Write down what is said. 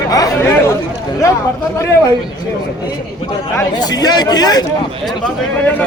సిఐకి.